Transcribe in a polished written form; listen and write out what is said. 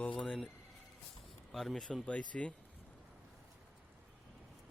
ভবনের পারমিশন পাইছি।